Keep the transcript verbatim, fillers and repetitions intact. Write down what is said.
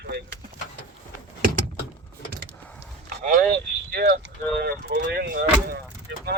Ну, ще е, хвилин е, п'ятнадцять.